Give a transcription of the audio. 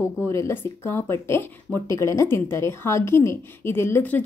ಹೋಗುವವರೆಲ್ಲ ಸಿಕ್ಕಾಪಟ್ಟೆ ಮೊಟ್ಟೆಗಳನ್ನು ತಿಂತಾರೆ. ಹಾಗೆಯೇ ಇದೆಲ್ಲದರ.